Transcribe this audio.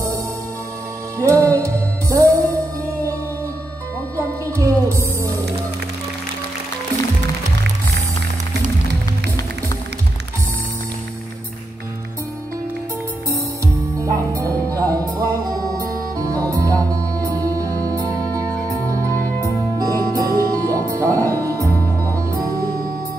谢谢，谢谢。掌声在万物都相信，也可以。